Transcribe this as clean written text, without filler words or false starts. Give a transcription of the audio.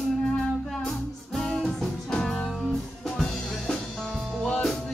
How about spend some time wondering what.